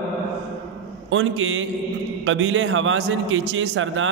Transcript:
उनके कबीले हवाज़िन के 6 सरदार।